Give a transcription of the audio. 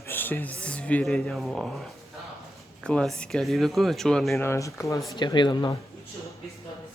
Вообще зверь ekan bu. Klassika deydi-ku, черный, shu klassika hidimdan.